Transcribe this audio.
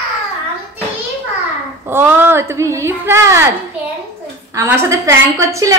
ও তুমি ইফরাজ, আমার সাথে প্র্যাঙ্ক করছিলে।